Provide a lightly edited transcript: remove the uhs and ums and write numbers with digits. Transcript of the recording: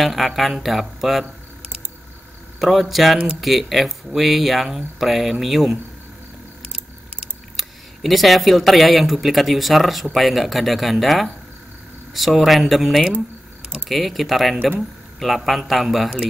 Yang akan dapat Trojan GFW yang premium. Ini saya filter ya yang duplikat user supaya nggak ganda-ganda. So random name. Oke, kita random 8 tambah 5.